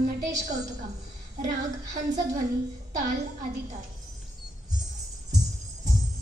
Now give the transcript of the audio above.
Natesh Kautukam, Raag Hamsadhwani, Taal Adi Taal.